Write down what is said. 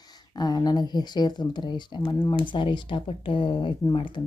ನನಗೆ ಸೇರ್ತದೆ ಮಾತ್ರ ಇಷ್ಟ, ಮನಸಾರೆ ಇಷ್ಟಪಟ್ಟು ಇದನ್ನ ಮಾಡ್ತೇನೆ.